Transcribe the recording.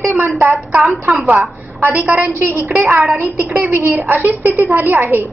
ते म्हणतात काम थांबवा. अधिकाऱ्यांची इकडे आड आणि तिकडे विहीर अशी स्थिती झाली आहे.